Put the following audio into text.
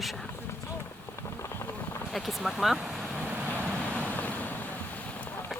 Jaki smak ma?